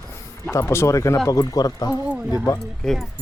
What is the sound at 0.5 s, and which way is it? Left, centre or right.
Speech, left.